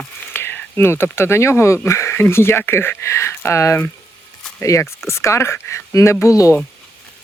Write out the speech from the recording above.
Ну, тобто на нього ніяких скарг не було.